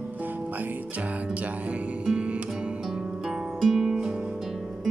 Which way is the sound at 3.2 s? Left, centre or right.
Centre.